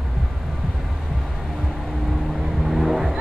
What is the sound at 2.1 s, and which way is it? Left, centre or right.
Vehicle, centre.